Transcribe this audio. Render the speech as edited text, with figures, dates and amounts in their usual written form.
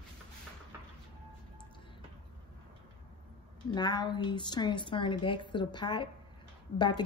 Now he's transferring it back to the pot. About to